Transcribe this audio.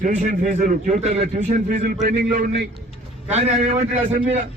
Tuition ఫీజులు, ట్యూటర్ల tuition ఫీజులు pending లో ఉన్నాయి. కానీ ఆయన ఏమంటాడు అసెంబ్లీలో?